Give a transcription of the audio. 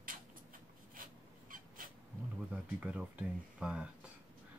I wonder whether I'd be better off doing that.